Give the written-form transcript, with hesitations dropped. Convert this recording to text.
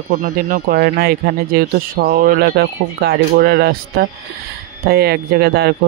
কোনোদিনও করে না। এখানে যেহেতু শহর এলাকা, খুব গাড়ি ঘোড়ার রাস্তা, তাই এক জায়গায় দাঁড়।